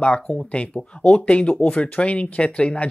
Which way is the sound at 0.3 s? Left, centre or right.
Left.